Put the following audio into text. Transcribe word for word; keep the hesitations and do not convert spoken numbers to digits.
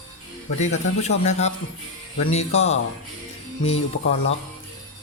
สวัสดีกับท่านผู้ชมนะครับ วันนี้ก็ มีอุปกรณ์ล็อก